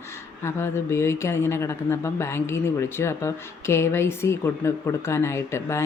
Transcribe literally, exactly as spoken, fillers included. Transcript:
അപ്പോൾ അത് ഉപയോഗിക്കാതെ ഇങ്ങനെ കിടക്കുന്നപ്പം ബാങ്കിൽ നിന്ന് വിളിച്ചു. അപ്പോൾ K Y C കൊണ്ട് കൊടുക്കാനായിട്ട്.